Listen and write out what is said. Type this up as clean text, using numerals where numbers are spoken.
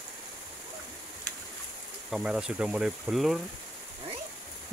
Kamera sudah mulai blur.